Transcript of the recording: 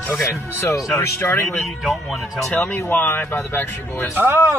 Okay, so we're starting with You don't want to tell Tell Me Why by the Backstreet Boys. Oh!